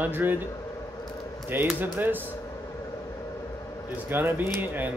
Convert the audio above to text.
100 days of this is gonna be, and